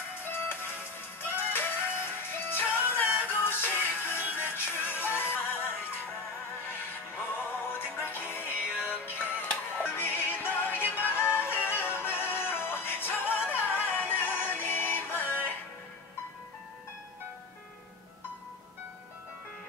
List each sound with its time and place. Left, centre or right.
0.2 s music: left
7.8 s music: left
13.4 s music: right
13.9 s music: left